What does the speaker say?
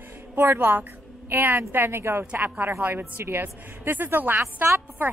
Boardwalk, and then they go to Epcot or Hollywood Studios. This is the last stop before